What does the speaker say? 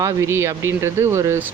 காவிரி அப்படின்றது ஒரு.